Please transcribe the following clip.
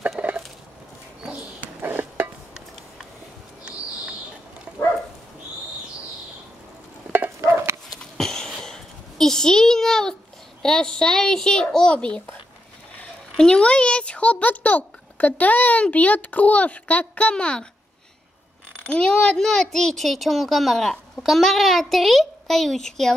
И сильно устрашающий облик. У него есть хоботок, который он пьет кровь, как комар. У него одно отличие, чем у комара. У комара три колючки, а